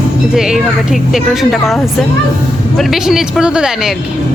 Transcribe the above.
যে এইভাবে ঠিক ডেকোরেশনটা করা হয়েছে, মানে বেশি নিচ পর্যন্ত দেয়নি আর কি।